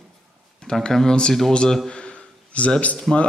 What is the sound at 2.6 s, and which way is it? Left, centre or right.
Speech, left.